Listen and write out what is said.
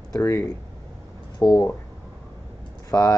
3, 4, 5.